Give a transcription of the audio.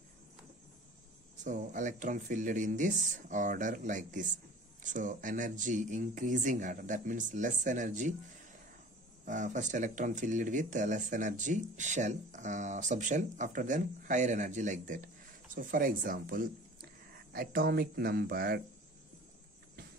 So electron filled in this order like this. So energy increasing order, that means less energy, first electron filled with less energy shell, subshell, after then higher energy, like that. So for example, atomic number